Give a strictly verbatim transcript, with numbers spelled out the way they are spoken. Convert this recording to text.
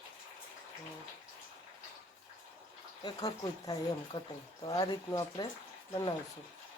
તો એક સરખું જ થાય એમ કટિંગ. તો આ રીતનું આપણે બનાવશું.